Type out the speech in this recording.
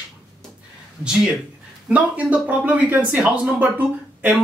GAV. Now in the problem you can see house number 2,